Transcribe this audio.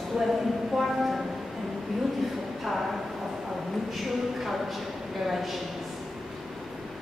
To an important and beautiful part of our mutual culture relations.